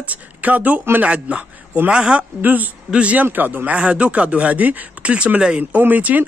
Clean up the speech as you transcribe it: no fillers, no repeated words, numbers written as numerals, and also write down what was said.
Cadeau من عندنا، ومعها deuxième cadeau، معها deux cadeaux. هذه ب 3 ملايين و200.